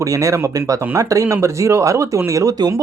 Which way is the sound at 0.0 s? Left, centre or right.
Right.